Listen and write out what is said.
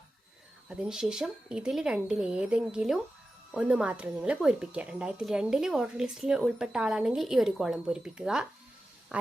അതിനുശേഷം ഇതിൽ രണ്ടിലേതെങ്കിലും ഒന്ന് മാത്രം നിങ്ങൾ പൂരിപ്പിക്കുക. 2002 വോട്ടർ ലിസ്റ്റിൽ ഉൾപ്പെട്ട ആളാണെങ്കിൽ ഈ ഒരു കോളം പൂരിപ്പിക്കുക.